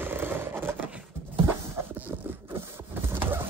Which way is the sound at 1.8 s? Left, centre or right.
Right.